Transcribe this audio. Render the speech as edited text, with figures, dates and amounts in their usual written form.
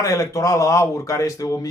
Electorală AUR, care este o